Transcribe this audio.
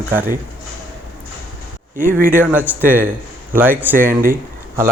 Curry. ఈ video నచ్చితే like చేయండి.